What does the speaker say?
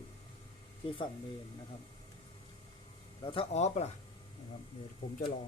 ที่ฝั่ง main นะครับ แล้วถ้า off ล่ะนะครับเดี๋ยวผมจะลอง